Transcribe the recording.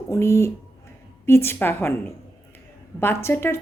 উনি পিছপা হননি। বাচ্চাটার।